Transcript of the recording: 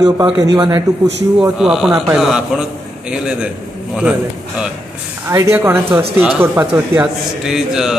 येवपाक anyone had to push you or तूं आपूण आपयलो? आपुणूच येयले ते. हय. आयडिया कोणाचो स्टेज करपाचो तियात्र? स्टेज.